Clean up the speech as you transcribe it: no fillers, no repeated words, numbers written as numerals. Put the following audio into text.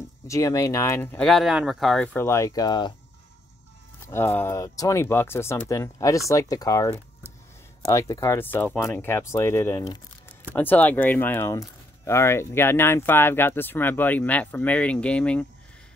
GMA 9. I got it on Mercari for like 20 bucks or something. I just like the card. I like the card itself. Want it encapsulated, and until I grade my own. All right, we got 9.5. Got this from my buddy Matt from Married and Gaming.